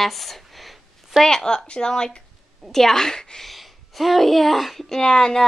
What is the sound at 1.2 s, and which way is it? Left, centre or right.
A woman's voice, centre.